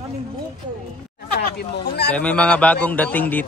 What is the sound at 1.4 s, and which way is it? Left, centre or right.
Speech, left.